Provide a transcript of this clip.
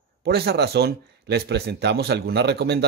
Por esa razón, les presentamos algunas recomendaciones.